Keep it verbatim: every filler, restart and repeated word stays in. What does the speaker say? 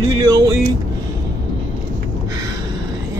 Completely on E.